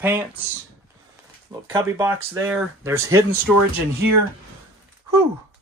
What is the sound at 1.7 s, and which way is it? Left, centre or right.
Speech, centre.